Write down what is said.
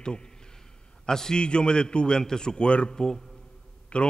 Así yo me detuve ante su cuerpo,